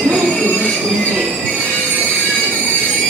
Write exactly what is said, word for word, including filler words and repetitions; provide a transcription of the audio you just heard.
ばらくお待ちください。